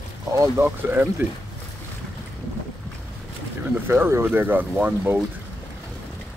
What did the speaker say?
All docks are empty. Even the ferry over there got one boat.